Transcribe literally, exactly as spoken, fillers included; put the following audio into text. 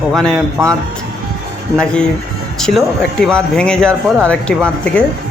ওখানে বাঁধ নাকি ছিল, একটি বাঁধ ভেঙে যাওয়ার পর আরেকটি বাঁধ থেকে।